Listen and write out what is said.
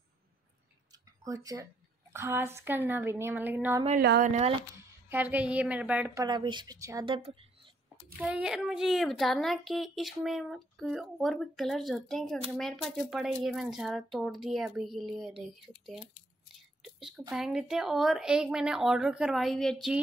कुछ खास करना भी नहीं है, मतलब नॉर्मल व्लॉग होने वाला है। खैर का ये मेरा बेड पर अभी इस पर चादर पर। यार मुझे ये बताना कि इसमें कोई और भी कलर्स होते हैं, क्योंकि मेरे पास जो पड़ा है ये मैंने सारा तोड़ दिया अभी के लिए, देख सकते हैं। तो इसको फेंक देते हैं। और एक मैंने ऑर्डर करवाई हुई है चीज़।